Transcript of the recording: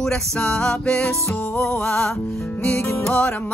Essa pessoa me ignora.